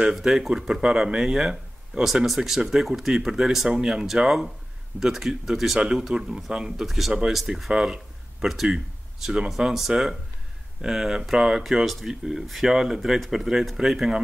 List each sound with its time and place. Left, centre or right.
0.0 s speech: centre